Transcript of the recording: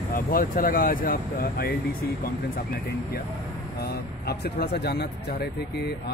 बहुत अच्छा लगा आज आप ILDC conference आपने अटेंड किया। आपसे थोड़ा सा जानना चाह रहे थे कि।